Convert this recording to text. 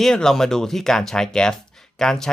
นี่เรามาดูที่การใช้แก๊ส การใช้